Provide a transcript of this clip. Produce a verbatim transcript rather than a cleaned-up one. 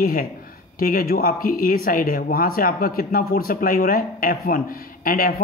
है, ठीक है, जो आपकी ए साइड है वहां से आपका कितना फोर्स अप्लाई हो रहा है, F one, and F.